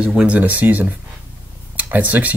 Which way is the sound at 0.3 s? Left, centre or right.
Right.